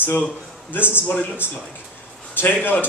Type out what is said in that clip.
So this is what it looks like. Take out.